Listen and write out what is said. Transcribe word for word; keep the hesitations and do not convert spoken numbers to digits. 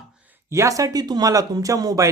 यासाठी तुम्हाला तुमच्या मोबाईल.